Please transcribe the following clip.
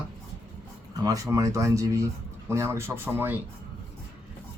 আমার সম্মানিত আইনজীবী, উনি আমাকে সব সময়।